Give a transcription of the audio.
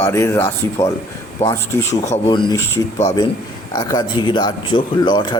বারের রাশিফল, 5টি সুখবর নিশ্চিত পাবেন। একাধিক রাজ্য লটারি।